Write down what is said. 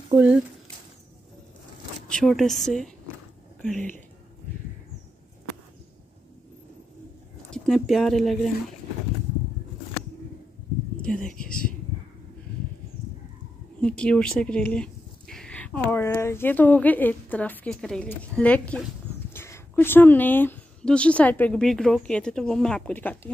कुल छोटे से करेले कितने प्यारे लग रहे हैं। ये देखिए जी, ये क्यूट से करेले। और ये तो हो गए एक तरफ के करेले, लेकिन कुछ हमने दूसरी साइड पे भी ग्रो किए थे तो वो मैं आपको दिखाती हूँ।